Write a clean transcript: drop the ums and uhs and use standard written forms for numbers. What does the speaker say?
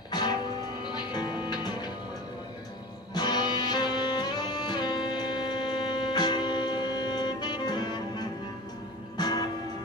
But like it's like working on your.